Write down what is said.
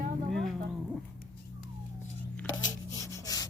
Miau.